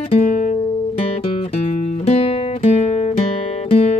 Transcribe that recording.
(no speech)